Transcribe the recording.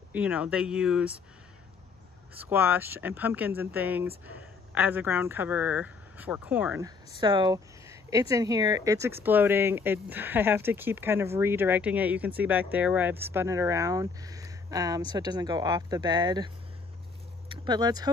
You know, they use squash and pumpkins and things as a ground cover for corn. So it's in here, it's exploding. I have to keep kind of redirecting it. You can see back there where I've spun it around so it doesn't go off the bed. But let's hope.